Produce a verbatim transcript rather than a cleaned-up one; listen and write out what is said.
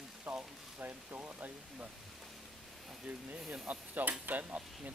ខ្យល់សែនចូលអត់អីបាទយើងនេះហ៊ានអត់ខ្យល់សែនអត់មាន។